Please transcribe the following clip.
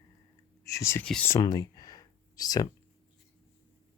Щось якийсь сумний. Чи це.